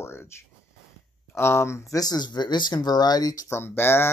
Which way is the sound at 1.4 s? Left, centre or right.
Left.